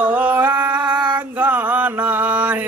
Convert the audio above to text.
आंगन।